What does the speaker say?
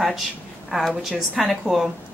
Touch, which is kind of cool.